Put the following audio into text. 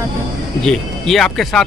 जी, ये आपके साथ।